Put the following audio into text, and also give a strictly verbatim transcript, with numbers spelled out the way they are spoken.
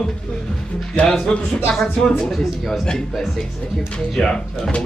Ja, das wird bestimmt Attraktion sein. Otis nicht als Kind bei Sex Education? Ja.